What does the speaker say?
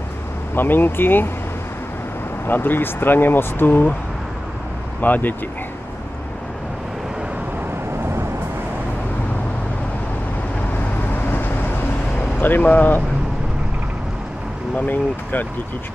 Maminky na druhé straně mostu má děti. Tady má maminka dětičky.